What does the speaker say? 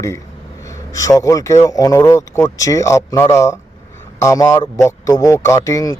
সকলকে অনুরোধ করছি, আপনারা আমার বক্তব্য কাটিং।